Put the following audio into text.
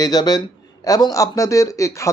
যাবেন এবং আপনাদের।